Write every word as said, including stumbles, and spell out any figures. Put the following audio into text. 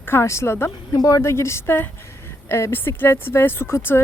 Karşıladım. Bu arada girişte e, bisiklet ve scooter.